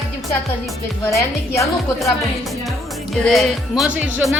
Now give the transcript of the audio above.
Дівчата ліплять вареники, а ну котра буде. Може, і жона.